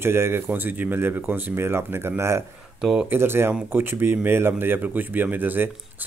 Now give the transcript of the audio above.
जाएगा कौन सी जीमेल या फिर कौन सी मेल आपने करना है। तो इधर से हम कुछ भी मेल हमने या फिर कुछ भी हम इधर से।